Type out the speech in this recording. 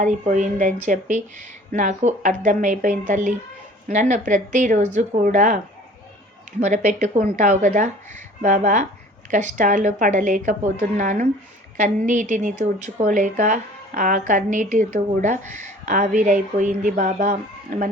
మారిపోయిందని చెప్పి నాకు అర్థమైపోయింది తల్లి. నన్ను ప్రతిరోజు కూడా మొరపెట్టుకుంటావు కదా బాబా, కష్టాలు పడలేకపోతున్నాను, కన్నీటిని తుడుచుకోలేక ఆ కన్నీటితో కూడా ఆవిరైపోయింది బాబా.